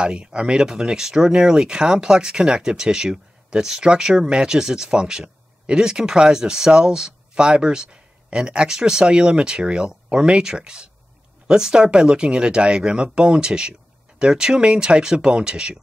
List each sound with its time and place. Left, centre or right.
0.0 s speech: centre